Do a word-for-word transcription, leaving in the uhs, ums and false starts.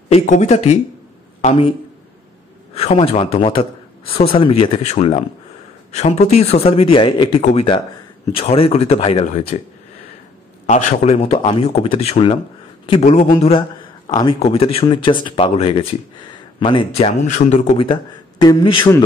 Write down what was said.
এই কবিতাটি আমি সমাজ মাধ্যম অর্থাৎ সোশ্যাল মিডিয়া থেকে শুনলাম। সম্প্রতি সোশ্যাল মিডিয়ায় একটি কবিতা ঝড়ের গতিতে ভাইরাল হয়েছে, আর সকলের মতো আমিও কবিতাটি শুনলাম। কি বলবো বন্ধুরা, আমি কবিতাটি শুনে জাস্ট পাগল হয়ে গেছি। মানে যেমন সুন্দর কবিতা তেমনি সুন্দর।